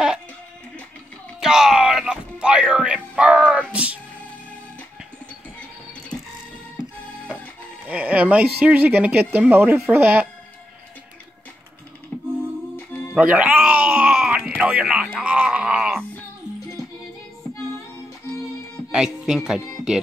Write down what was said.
God, the fire, it burns! Am I seriously gonna get demoted for that? No, you're not. Ah, no, you're not. Ah! I think I did.